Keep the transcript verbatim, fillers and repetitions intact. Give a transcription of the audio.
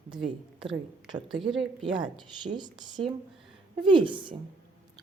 Дві, три, чотири, п'ять, шість, сім, вісім.